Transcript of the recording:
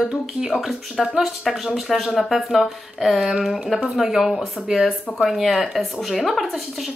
Długi okres przydatności, także myślę, że na pewno ją sobie spokojnie zużyję. No bardzo się cieszę.